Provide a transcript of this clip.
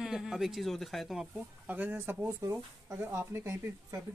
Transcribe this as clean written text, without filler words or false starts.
ठीक है, अब एक चीज़ और दिखाता हूँ आपको। अगर जैसे सपोज करो अगर आपने कहीं पे फैब्रिक।